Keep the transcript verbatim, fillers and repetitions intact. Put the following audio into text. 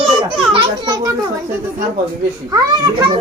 এই কাজটা করলে সবচাইতে ছাড় পাবে বেশি।